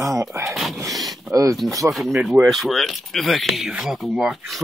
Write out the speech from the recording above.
Other than the fucking Midwest where if I can you fucking walk your